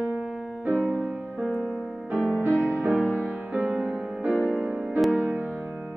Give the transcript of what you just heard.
(no speech)